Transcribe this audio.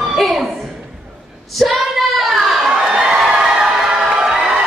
Is China!